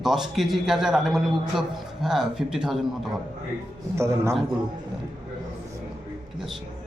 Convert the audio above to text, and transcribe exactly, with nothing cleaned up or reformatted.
দশ কেজি গাঁজার আনুমানিক মূল্য হ্যাঁ ফিফটি থাউজেন্ড মতো হবে। তাদের নামগুলো? ঠিক আছে।